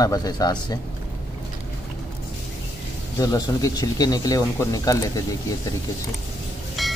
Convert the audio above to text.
बस ऐसा हाथ से जो लहसुन के छिलके निकले उनको निकाल लेते, देखिए इस तरीके से।